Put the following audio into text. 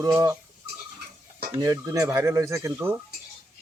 পুরো নেট দুনিয়া ভাইরাল হয়েছে, কিন্তু।